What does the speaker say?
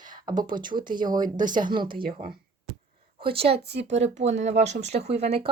або почути його і досягнути його. Хоча ці перепони на вашому шляху і виникають,